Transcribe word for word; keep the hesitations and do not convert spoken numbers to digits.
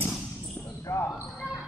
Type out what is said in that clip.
Good job.